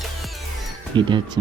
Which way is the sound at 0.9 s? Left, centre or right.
Centre.